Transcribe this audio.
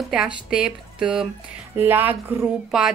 Te aștept la grupa.